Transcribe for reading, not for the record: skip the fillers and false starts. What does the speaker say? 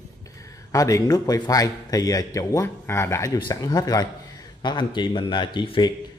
Điện nước wifi thì chủ đã vô sẵn hết rồi. Đó, anh chị mình chỉ việc.